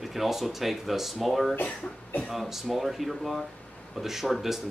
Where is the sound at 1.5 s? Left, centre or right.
Left.